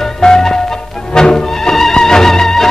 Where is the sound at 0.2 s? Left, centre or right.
Centre.